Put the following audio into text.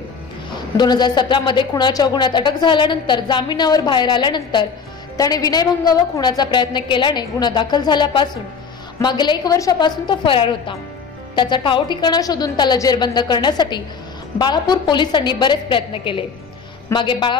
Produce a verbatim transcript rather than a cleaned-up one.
दोन हजार सतरा मध्ये खुनाच्या गुन्ह्यात अटक झाल्यानंतर जामिनावर बाहेर आल्यानंतर त्याने विनयभंग व खुनाचा प्रयत्न केल्याने गुन्हा दाखल झाल्यापासून मागील एक वर्षापासून तो फरार होता. त्याचा ठाव ठिकाणा शोधून त्याला जेरबंद करण्यासाठी बाळापूर पोलिसांनी बरेच प्रयत्न केले. मागे बाळा.